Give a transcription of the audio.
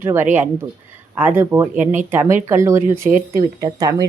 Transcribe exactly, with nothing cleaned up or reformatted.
வரை அன்பு. அதுபோல் என்னை தமிழ்க் கல்லூரியில் சேர்த்துவிட்ட தமிழ்.